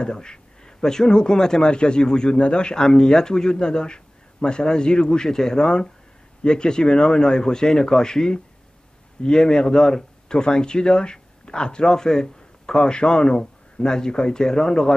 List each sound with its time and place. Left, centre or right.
0.0 s speech: left